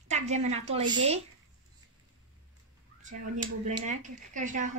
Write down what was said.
Tak jdeme na to, lidi. Je hodně bublinek, jak každá.